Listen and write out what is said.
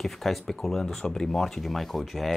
Que ficar especulando sobre morte de Michael Jackson.